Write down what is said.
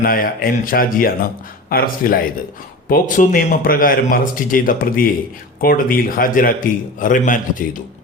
N ഷാജിയാണ് അറസ്റ്റിലായത്. POCSO നിയമപ്രകാരം arrest ചെയ്ത പ്രതിയെ കോടതിയിൽ ഹാജരാക്കി റിമാൻഡ് ചെയ്തു.